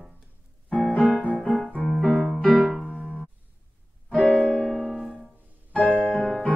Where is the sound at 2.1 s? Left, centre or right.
Right.